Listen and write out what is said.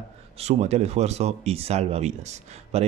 Súmate al esfuerzo y salva vidas. Para